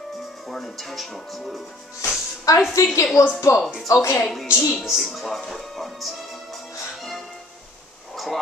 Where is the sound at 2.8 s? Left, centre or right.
Left.